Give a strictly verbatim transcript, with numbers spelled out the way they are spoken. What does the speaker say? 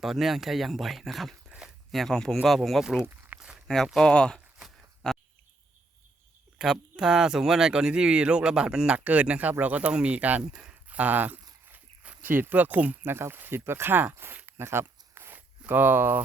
ต่อเนื่องใช้อย่างบ่อยนะครับ เนี่ยของผมก็ผมก็ปลูก นะครับก็ ครับถ้าสมมติว่าในกรณีที่โรคระบาดมันหนักเกินนะครับ เราก็ต้องมีการ อ่า ฉีดเพื่อคุมนะครับ ฉีดเพื่อฆ่านะครับ ก็